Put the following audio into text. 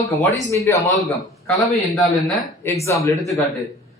What is mean by amalgam? கலவை என்றால் என்ன? எக்ஸாம்பிள், எடுத்துக்காட்டு.